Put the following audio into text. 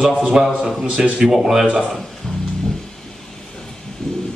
Off as well, so come and see us if you want one of those after.